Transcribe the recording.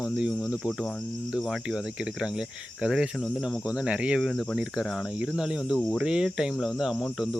வந்து இவங்க வந்து போட்டு வந்து வாட்டி வதக்கி எடுக்கிறாங்களே. கதிரேசன் வந்து நமக்கு வந்து நிறையவே வந்து பண்ணியிருக்காரு. ஆனால் இருந்தாலும் வந்து ஒரே டைமில் வந்து அமௌண்ட் வந்து.